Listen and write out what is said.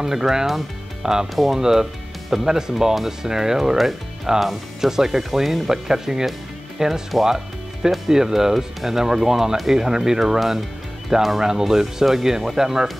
The ground, pulling the medicine ball in this scenario, right? Just like a clean, but catching it in a squat, 50 of those, and then we're going on an 800-meter run down around the loop. So again, with that Murph.